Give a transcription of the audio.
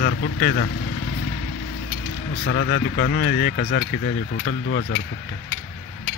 فوټ ده. سره دا دکانونه دي 1000 کې دی، ټوټل 2000 فوټ دی.